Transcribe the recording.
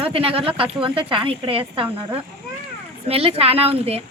నగర్లో కసువు అంతా చాలా ఇక్కడ వేస్తూ ఉన్నారు. స్మెల్ చాలా ఉంది.